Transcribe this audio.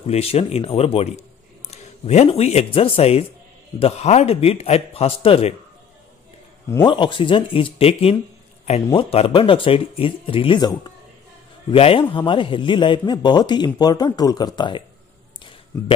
Circulation in our body. When we exercise, the heart beat at faster rate. More oxygen is taken and more carbon dioxide is released out. व्यायाम हमारे healthy life में बहुत ही important role करता है।